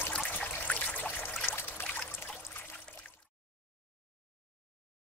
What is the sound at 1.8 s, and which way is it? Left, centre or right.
Trickle, left.